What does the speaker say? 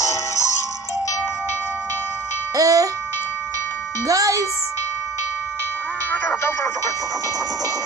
Guys.